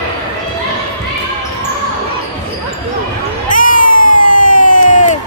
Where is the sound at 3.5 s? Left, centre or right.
Left.